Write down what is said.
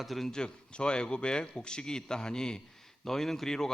들은즉 저 애굽에 곡식이 있다 하니 너희는 그리로.